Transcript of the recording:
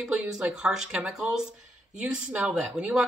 People use like harsh chemicals. You smell that. When you walk